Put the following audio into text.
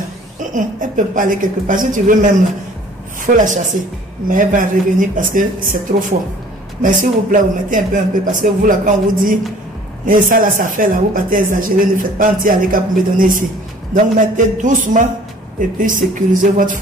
Elle ne peut pas aller quelque part. Si tu veux même, il faut la chasser. Mais elle va revenir parce que c'est trop fort. Mais s'il vous plaît, vous mettez un peu, un peu, parce que vous, là, quand on vous dit, et ça, là, ça fait, là, vous partez exagérer, ne faites pas anti-alika pour me donner ici. Donc, mettez doucement et puis sécurisez votre.